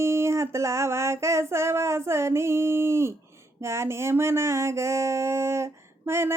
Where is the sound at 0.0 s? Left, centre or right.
Right.